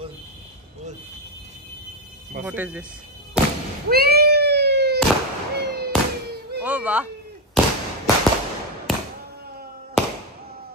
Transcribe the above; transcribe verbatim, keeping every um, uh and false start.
What is this? Oh वाह।